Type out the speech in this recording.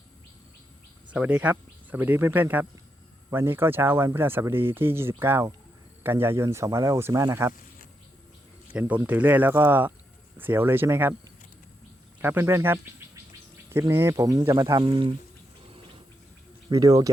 สวัสดีครับ สวัสดีเพื่อนๆครับ วันนี้ก็เช้าวันพฤหัสบดีที่ 29 กันยายน 2565 นะครับ เห็นผมถือเลื่อยแล้วก็เสียวเลยใช่ไหมครับ ครับเพื่อนๆครับ คลิปนี้ผมจะมาทำวิดีโอเกี่ยว